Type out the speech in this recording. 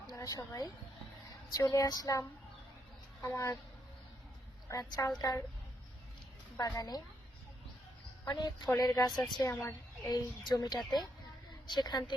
আপনারা সবাই চলে আসলাম আমার চালতার বাগানে। অনেক ফলের গাছ আছে আমার এই জমিটাতে, সেখান থেকে।